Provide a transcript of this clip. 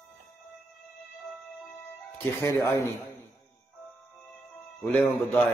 ܦܬܝܚܐ ܠܝ ܥܝܢܝ ܘܠܐ ܝܘܢ ܒܝܕܥܝܐ.